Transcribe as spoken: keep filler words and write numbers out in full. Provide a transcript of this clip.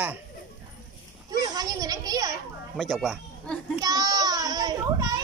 Chú được bao nhiêu người đăng ký rồi? Mấy chục à? Trời ơi.